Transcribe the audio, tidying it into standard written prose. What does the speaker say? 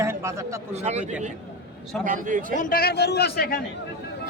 বাজারটা তুলনা করে দেখেন। কম টাকার গরু আছে এখানে।